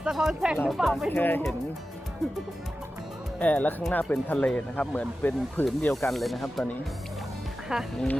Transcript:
สะท้อนแสงหรือเปล่าไม่รู้ แค่เห็น แอร์และข้างหน้าเป็นทะเลนะครับ เหมือนเป็นผืนเดียวกันเลยนะครับ ตอนนี้ นี่